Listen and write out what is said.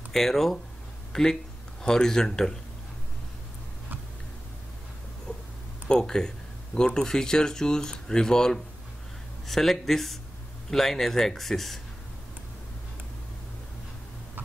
Arrow, click horizontal. Okay, go to feature, choose revolve, select this line as axis.